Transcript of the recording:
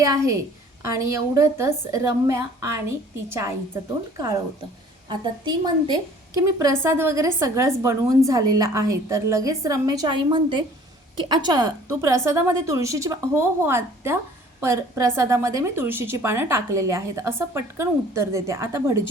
आहे. आणि एवढ्यातच रम्या आणि तिच्या आईचं तोंड काळं होतं. आता ती म्हणते की मी प्रसाद वगैरे सगळंच बनवून झालेलं आहे. तर लगेच रम्याची आई म्हणते की अच्छा, तू प्रसादामध्ये तुळशीची हो हो आत्या, प्रसादामध्ये मी तुळशीची पानं टाकलेली आहेत, असं पटकन उत्तर देते. आता भटजी.